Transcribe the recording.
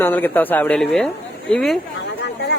వందలకి ఇస్తావు సావిడేలు ఇవి. ఇవి?